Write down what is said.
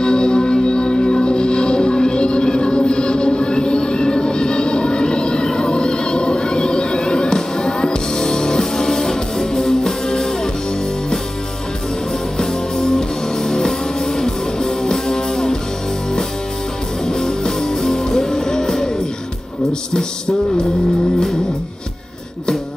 Ej, prsti stojiš.